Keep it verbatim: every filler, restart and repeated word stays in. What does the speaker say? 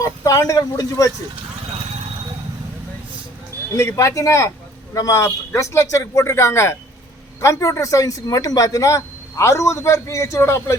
பத்து ஆண்டுகள் முடிஞ்சு போச்சு. இன்னைக்கு பார்த்தீங்கன்னா நம்ம கெஸ்ட் லெக்சருக்கு போட்டிருக்காங்க. கம்ப்யூட்டர் சயின்ஸுக்கு மட்டும் பார்த்தீங்கன்னா அறுபது பேர் பிஹெச்டியோட அப்ளை.